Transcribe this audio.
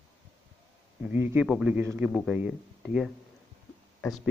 VK publication की book है ये, ठीक है। SP।